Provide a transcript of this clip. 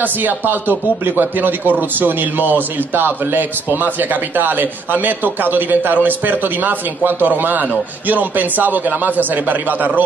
Qualsiasi appalto pubblico è pieno di corruzioni, il MOSE, il TAV, l'Expo, Mafia Capitale. A me è toccato diventare un esperto di mafia in quanto romano. Io non pensavo che la mafia sarebbe arrivata a Roma.